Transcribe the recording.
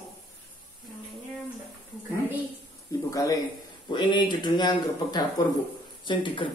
Namanya Mbak Bugali. Ibu Kale. Bu, ini judulnya Grebek Dapur, Bu. Sing digerebek.